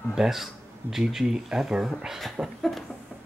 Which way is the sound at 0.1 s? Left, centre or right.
Centre.